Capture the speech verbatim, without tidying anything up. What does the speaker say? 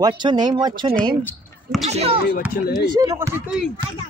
What's your name? What's your name? Hey, what's your name? Sino kasi ito eh?